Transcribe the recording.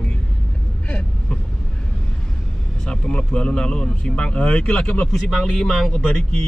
Sampai mlebu alun-alun simpang. Ah, iki lagi mlebu simpang 5 engko bar iki.